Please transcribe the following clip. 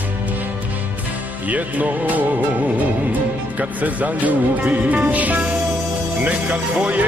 Jednom kad se zaljubiš, neka tvoje.